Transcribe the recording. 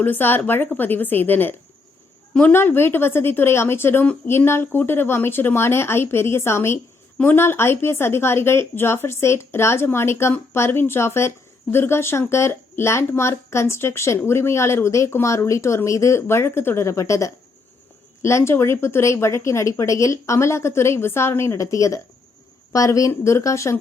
போலீசார் வழக்கு பதிவு செய்தனர். முன்னாள் வீட்டு வசதித்துறை அமைச்சரும் இந்நாள் கூட்டுறவு அமைச்சருமான ஐ. பெரியசாமி, முன்னாள் IPS அதிகாரிகள் Jaffer chat, Rajamanickam, Parveen Jaffer, Durga Shankar, landmark construction உரிமையாளர் உதயகுமார் உள்ளிட்டோர் மீது வழக்கு தொடரப்பட்டது. லஞ்ச ஒழிப்புத்துறை வழக்கின் அடிப்படையில் அமலாக்கத்துறை விசாரணை நடத்தியது. பர்வீன், துர்கா சங்கர்.